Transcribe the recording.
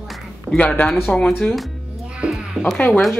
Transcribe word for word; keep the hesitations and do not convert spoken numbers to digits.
You got a dinosaur one too? Yeah. Okay, where's your